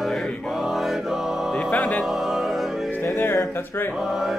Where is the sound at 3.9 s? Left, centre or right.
Centre.